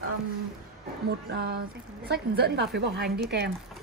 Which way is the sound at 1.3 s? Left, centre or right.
Right.